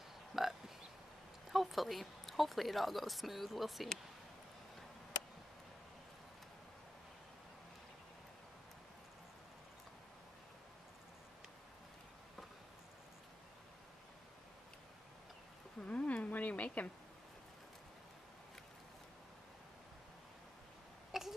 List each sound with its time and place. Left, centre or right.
0.4 s burping: centre
1.5 s speech: centre
15.8 s a sound: left
21.1 s throat clearing: centre